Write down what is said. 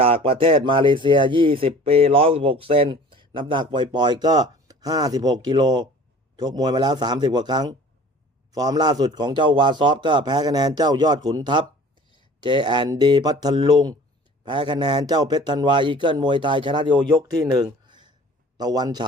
จากประเทศมาเลเซีย 20 ปี 166 เซน น้ำหนักปล่อยๆก็ 56 กิโล ชกมวยมาแล้ว 30 กว่าครั้ง ฟอร์มล่าสุดของเจ้าวาซอฟก็แพ้คะแนนเจ้ายอดขุนทัพ J&D พัทลุง แพ้คะแนนเจ้าเพชรธันวาอีเกิลมวยไทยชนะโยยกที่ 1 ตะวันฉ